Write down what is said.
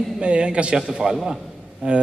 Vi er engasjerte foreldre.